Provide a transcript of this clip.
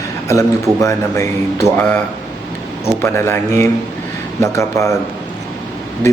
Alam niyo po ba na may dua o panalangin na kapag